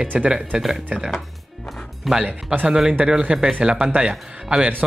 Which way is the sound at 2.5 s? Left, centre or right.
Right.